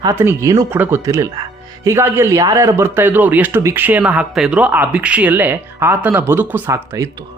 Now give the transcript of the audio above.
ಆತನಿಗೆ ಏನೂ ಕೂಡ ಗೊತ್ತಿರಲಿಲ್ಲ. ಹೀಗಾಗಿ ಅಲ್ಲಿ ಯಾರ್ಯಾರು ಬರ್ತಾ ಇದ್ರು, ಅವ್ರು ಎಷ್ಟು ಭಿಕ್ಷೆಯನ್ನ ಹಾಕ್ತಾ ಇದ್ರು, ಆ ಭಿಕ್ಷೆಯಲ್ಲೇ ಆತನ ಬದುಕು ಸಾಗ್ತಾ ಇತ್ತು.